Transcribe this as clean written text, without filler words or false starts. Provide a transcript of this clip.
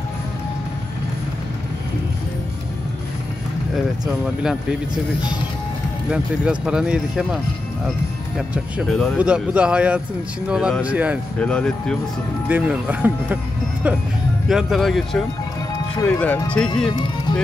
Evet vallahi Bülent Bey'i bitirdik. Bülent Bey biraz paranı yedik ama artık yapacak bir şey yok. Bu da hayatın içinde olan bir şey yani. Helal et diyor musun? Demiyorum. Yan tarafa geçiyorum. Şurayı da çekeyim.